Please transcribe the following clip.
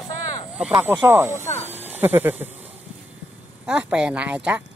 Oh, Prakoso. Ah, penake, Cak.